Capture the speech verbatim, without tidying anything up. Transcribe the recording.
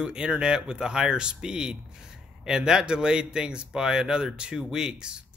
Internet with a higher speed, and that delayed things by another two weeks.